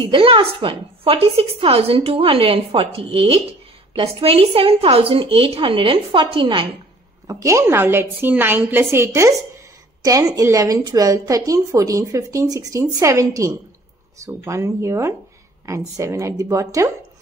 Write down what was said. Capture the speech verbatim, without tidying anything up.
The last one, forty-six thousand two hundred forty-eight plus twenty-seven thousand eight hundred forty-nine. Okay, now let's see, nine plus eight is ten, eleven, twelve, thirteen, fourteen, fifteen, sixteen, seventeen. So one here and seven at the bottom.